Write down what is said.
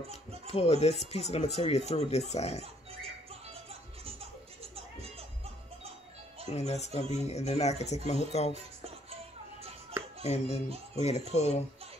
Pull this piece of the material through this side. And that's going to be, and then I can take my hook off. And then we're going to pull.